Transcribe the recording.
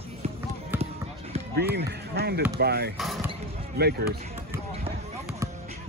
Being hounded by Lakers.